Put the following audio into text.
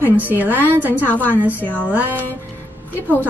平時咧整炒飯嘅時候咧，啲鋪頭。